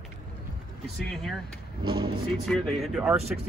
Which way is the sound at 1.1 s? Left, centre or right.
Centre.